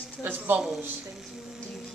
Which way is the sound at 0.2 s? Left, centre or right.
Right.